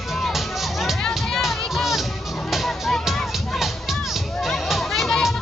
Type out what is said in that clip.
Sayaw, sayaw, ikot!